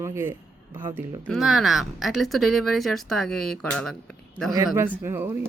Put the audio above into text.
আমাকে ভাও দিল। না না, অ্যাটলিস্ট তো ডেলিভারি চার্জ তো আগে ইয়ে করা লাগবে, দেওয়া লাগবে। অ্যাডভান্স।